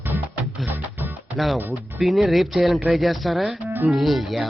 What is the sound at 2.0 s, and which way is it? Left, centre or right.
Speech, centre.